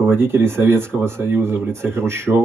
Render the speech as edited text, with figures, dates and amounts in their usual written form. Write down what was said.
Руководителей Советского Союза в лице Хрущева.